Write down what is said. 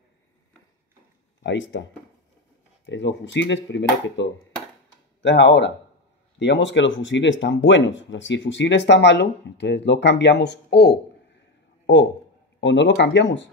Ahí está. Entonces, los fusibles primero que todo. Entonces ahora, digamos que los fusibles están buenos. O sea, si el fusible está malo, entonces lo cambiamos o no lo cambiamos.